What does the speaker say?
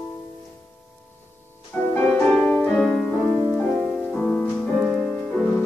(no speech)